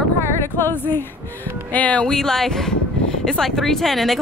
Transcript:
Prior to closing, and it's like 3:10 and they